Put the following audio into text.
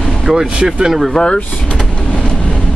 Go ahead and shift into reverse.